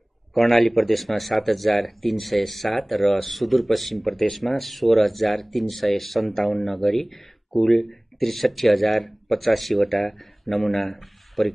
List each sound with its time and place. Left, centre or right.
0.3 s speech: centre